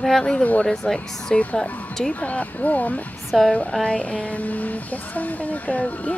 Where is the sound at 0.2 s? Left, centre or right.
Centre.